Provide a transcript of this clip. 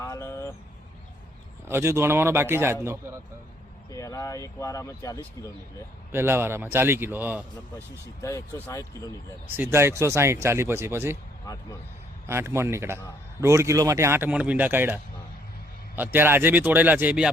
હાલ. હજુ દોણવાનો બાકી છે આજનો. પહેલા એક વાર અમે 40 કિલો નીકળ્યા. પહેલા વારામાં 40 કિલો, હા. અને પછી સીધા 160 કિલો નીકળ્યા હતા. સીધા 160, 40 પછી. 8 મણ. 8 મણ નીકળ્યા. હા. 1.5 કિલો માટે 8 મણ ભીંડા કાઢ્યા. હા. અત્યારે આજે બી તોડેલા છે એ બી.